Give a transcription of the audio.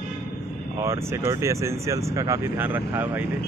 और security essentials का काफ़ी ध्यान रखा है भाई ने।